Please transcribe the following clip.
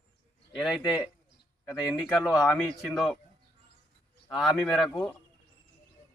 ఏదైతే గత ఎన్నికల్లో హామీ ఇచ్చిందో ఆ హామీ మేరకు.